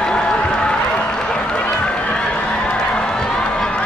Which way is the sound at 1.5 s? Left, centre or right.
Centre.